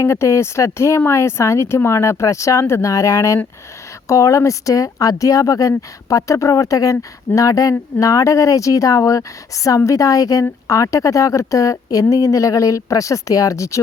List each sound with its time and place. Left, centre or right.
0.0 s speech: left